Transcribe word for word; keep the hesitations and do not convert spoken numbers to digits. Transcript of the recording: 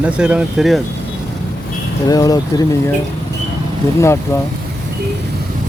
என்ன செய்கிறாங்கன்னு தெரியாது. எவ்வளோ கிருமிங்க, துர்நாற்றம்.